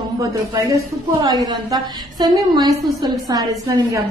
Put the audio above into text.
9 ರೂಪಾಯಿಗೆ super ಆಗಿರೋಂತ semi Mysuru silk saris ನ ನಿಮ್ಗೆ.